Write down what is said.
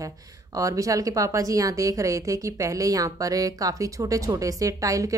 और विशाल के पापा जी यहाँ देख रहे थे कि पहले यहाँ पर काफ़ी छोटे छोटे से टाइल के।